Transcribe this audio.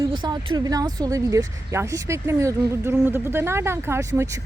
Duygusal türbülans olabilir. Ya hiç beklemiyordum bu durumu da. Bu da nereden karşıma çıktı?